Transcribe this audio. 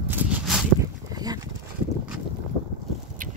Ayan.